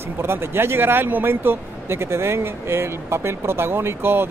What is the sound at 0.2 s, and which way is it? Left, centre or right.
Speech, right.